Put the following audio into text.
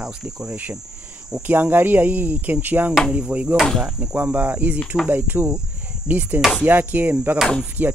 House decoration. Ukiangalia hii kenchi yangu nilivyoigonga ni kwamba hizi 2x2 distance yake mpaka kumfikia.